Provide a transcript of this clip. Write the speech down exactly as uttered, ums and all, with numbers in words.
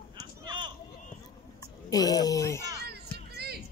E.